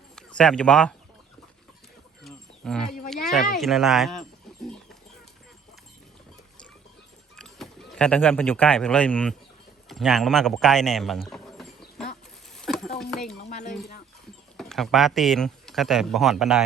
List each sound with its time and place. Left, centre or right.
0.2 s speech: centre
2.2 s a sound: centre
3.6 s speech: centre
7.3 s speech: centre
12.0 s bird: centre
12.5 s a sound: centre
13.4 s speech: left
14.5 s speech: centre